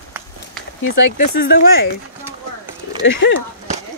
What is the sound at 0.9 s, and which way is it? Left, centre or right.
Speech, left.